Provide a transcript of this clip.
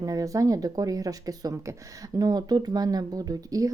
В'язання, декор, іграшки, сумки. Ну, тут в мене будуть іграшки.